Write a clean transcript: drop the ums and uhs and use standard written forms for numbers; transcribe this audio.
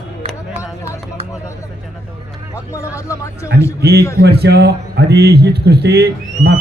आणि एक वर्ष आधी हीच कुस्ती.